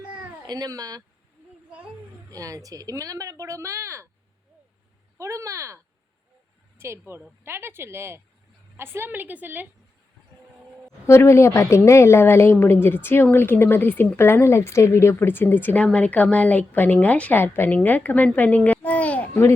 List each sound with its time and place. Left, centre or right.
0.4 s speech: right
2.3 s speech: right
5.1 s a woman's voice: right
11.0 s a woman's voice: left
17.4 s a woman's voice: left
19.3 s a woman's voice: left